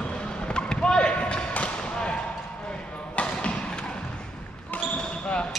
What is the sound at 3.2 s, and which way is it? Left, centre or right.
Basketball bounce, left.